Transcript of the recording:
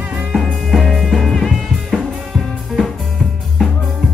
(no speech)